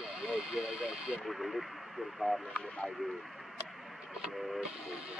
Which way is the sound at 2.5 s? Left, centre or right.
Left.